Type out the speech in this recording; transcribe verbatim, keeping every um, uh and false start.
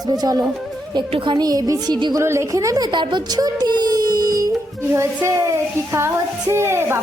চলো একটুখানি এবিসিডি গুলো লিখে নেবে, তারপর ছুটি। কি হয়েছে, কি খাওয়া হচ্ছে?